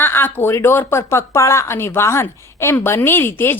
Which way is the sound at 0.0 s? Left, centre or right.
Left.